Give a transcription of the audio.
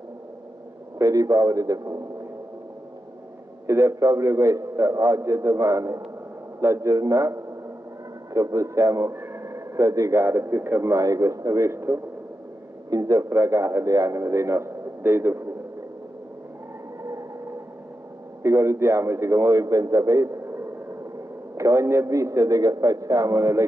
Per i poveri defunti. Ed è proprio questa, oggi e domani, la giornata che possiamo praticare più che mai questa virtù, in suffragare le anime dei defunti. Ricordiamoci, come voi ben sapete, che ogni visita che facciamo nelle